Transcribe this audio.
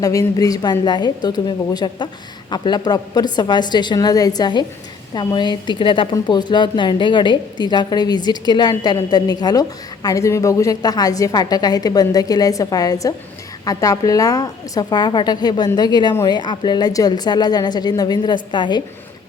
नवीन bridge बांधला आहे, तो तुम्ही बघू शकता. आपला प्रॉपर सफाळा स्टेशनला जायचं आहे, त्यामुळे तिकडे आता आपण पोहोचलो आहोत नरंडेकडे. तिच्याकडे व्हिजिट केलं आणि त्यानंतर निघालो. आणि तुम्ही बघू शकता, हा जे फाटक आहे ते बंद केलं आहे सफाळ्याचं. आता आपल्याला सफाळा फाटक हे बंद केल्यामुळे आपल्याला जलसाला जाण्यासाठी नवीन रस्ता आहे.